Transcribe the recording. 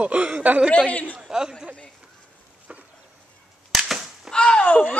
That looked like. Oh!